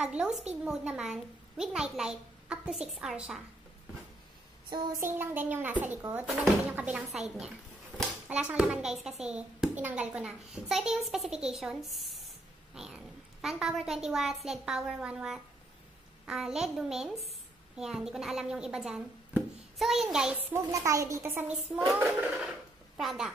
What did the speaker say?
Pag low speed mode naman, with night light, up to 6 hours siya. So, same lang din yung nasa likod. Tingnan natin yung kabilang side niya. Wala siyang laman guys kasi tinanggal ko na. So, ito yung specifications. Ayan. Fan power 20 watts, LED power 1 watt, LED lumens. Ayan, di ko na alam yung iba dyan. So, ayun guys, move na tayo dito sa mismong product.